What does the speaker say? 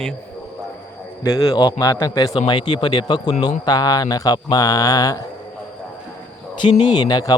เด้อออกมาตั้งแต่สมัยที่พระเดชพระคุณหลวงตานะครับ มา ที่นี่นะครับ